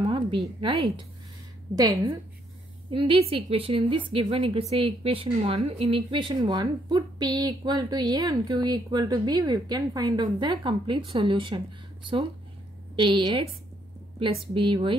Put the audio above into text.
B, right? Then in this equation, in this given equation, say equation 1, in equation 1, put P equal to A and Q equal to B, we can find out the complete solution. So AX plus BY.